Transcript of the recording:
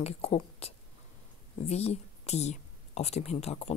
Angeguckt, wie die auf dem Hintergrund.